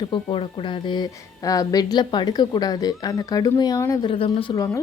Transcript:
செருப்பு போடக்கூடாது, பெட்டில் படுக்கக்கூடாது. அந்த கடுமையான விரதம்னு சொல்லுவாங்க.